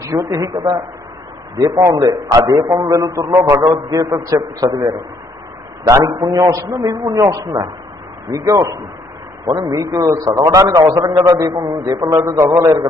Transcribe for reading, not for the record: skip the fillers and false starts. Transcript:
జ్యోతి కదా. దీపం ఉంది, ఆ దీపం వెలుతురులో భగవద్గీత చదివారు, దానికి పుణ్యం వస్తుందా? మీకు పుణ్యం వస్తుందా? మీకే వస్తుంది. పోనీ మీకు చదవడానికి అవసరం కదా దీపం, దీపం లేకపోతే చదవలేరు కదా.